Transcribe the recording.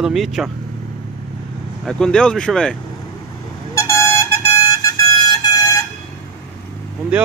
Do Mitch, ó. Vai com Deus, bicho velho. Com Deus.